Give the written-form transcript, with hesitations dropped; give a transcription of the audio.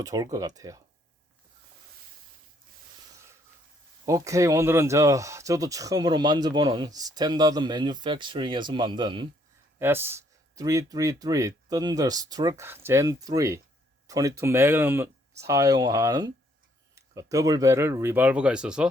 좋을 것 같아요. 오케이, 오늘은 저도 처음으로 만져보는 Standard Manufacturing에서 만든 S333 Thunderstruck Gen 3 22 Magnum 사용하는 그 double barrel 리볼버가 있어서.